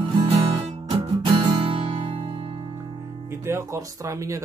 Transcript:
Gitu ya chord strummingnya.